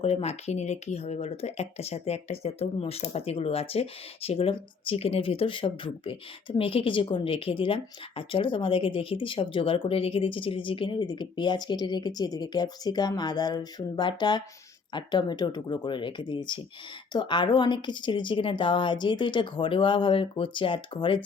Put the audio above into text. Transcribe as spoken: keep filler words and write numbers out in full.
করে মাখিয়ে নিলে কী হবে বলো তো, একটার সাথে একটা যত মশলাপাতিগুলো আছে সেগুলো চিকেনের ভেতর সব ঢুকবে। তো মেখে কিছুক্ষণ রেখে দিলাম। আর চলো তোমাদেরকে দেখিয়ে দিই, সব জোগাড় করে রেখে দিয়েছি চিলি চিকেনের। এদিকে পেঁয়াজ কেটে রেখেছি, এদিকে ক্যাপসিকাম, আদা রসুন বাটা আর টমেটো টুকরো করে রেখে দিয়েছি। তো আরও অনেক কিছু চিলি চিকেনে দেওয়া হয়, যেহেতু এটা ঘরোয়াভাবে করছি আর ঘরে।